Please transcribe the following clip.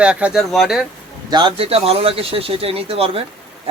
1000 ওয়ার্ডের, যার যেটা ভালো লাগে সে সেটাই নিতে পারবেন।